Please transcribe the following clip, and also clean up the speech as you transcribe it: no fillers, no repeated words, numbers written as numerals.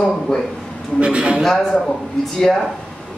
Songwe tumeutangaza kwa kupitia.